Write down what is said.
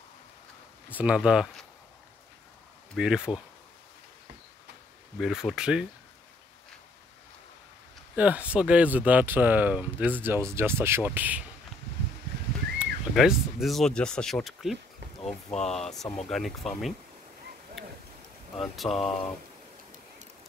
It's another beautiful, beautiful tree. Yeah, so guys, with that, this was just a short, guys, this was just a short clip of some organic farming, and.